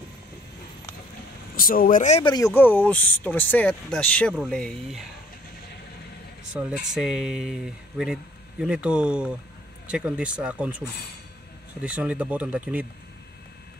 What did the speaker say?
So wherever you go to reset the Chevrolet, so let's say you need to check on this console. So this is only the button that you need.